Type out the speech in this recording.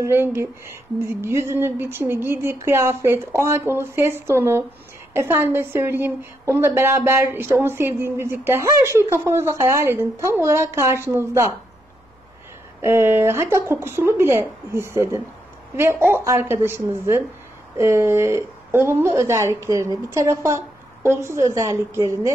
Rengi, yüzünün biçimi, giydiği kıyafet, o anki onun ses tonu, efendime söyleyeyim, onunla beraber işte onun sevdiği müzikler, her şeyi kafanızda hayal edin. Tam olarak karşınızda. Hatta kokusunu bile hissedin. Ve o arkadaşınızın olumlu özelliklerini bir tarafa, olumsuz özelliklerini.